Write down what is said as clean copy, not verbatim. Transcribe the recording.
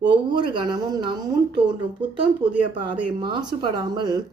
ஒவ்வொரு கணமும் நம்முன் தோன்றும் புத்தம் புதிய பாதை மாசுபடாமல்.